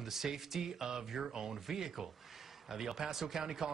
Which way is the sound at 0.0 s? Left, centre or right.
Centre.